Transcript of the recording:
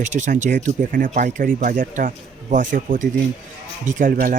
Station, যেহেতু এখানে পাইকারি বাজারটা বসে প্রতিদিন বিকালবেলা।